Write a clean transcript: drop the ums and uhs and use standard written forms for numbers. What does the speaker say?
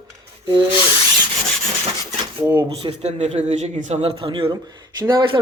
Oo, bu sesten nefret edecek insanları tanıyorum. Şimdi arkadaşlar.